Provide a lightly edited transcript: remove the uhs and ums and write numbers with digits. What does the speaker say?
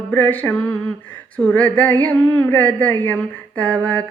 भृशं सुहृदयं हृदयं तव.